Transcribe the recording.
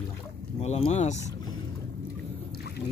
মলা মাছ।